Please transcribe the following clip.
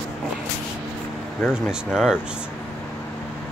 There's Miss Nurse.